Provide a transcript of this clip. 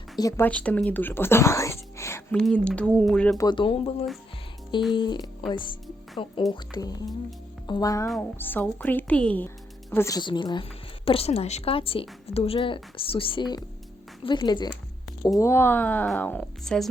Як бачите, мені дуже подобалось. Мені дуже подобалось. І ось, ух ти. Вау, so creepy. Ви зрозуміли. Персонаж Каті в дуже sussy вигляді. Вау! Це.